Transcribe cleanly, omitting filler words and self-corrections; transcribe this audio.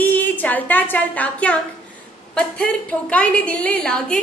ચાલતા ચાલતા ક્યાંક પથ્થર ઠોકાઈને દિલને લાગે.